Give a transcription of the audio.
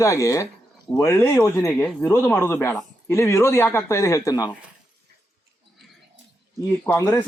ಹಾಗಾಗಿ ಒಳ್ಳೆ ಯೋಜನೆಗೆ ವಿರೋಧ ಮಾಡೋದು ಬೇಡ. ಇಲ್ಲಿ ವಿರೋಧ ಯಾಕೆ ಆಗ್ತಾ ಇದೆ ಹೇಳ್ತೇನೆ ನಾನು. ಈ ಕಾಂಗ್ರೆಸ್.